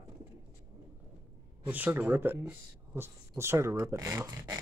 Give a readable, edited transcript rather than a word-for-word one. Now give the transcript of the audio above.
Let's try to rip it. Let's try to rip it now.